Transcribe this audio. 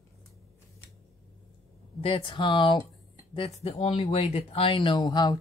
That's the only way that I know how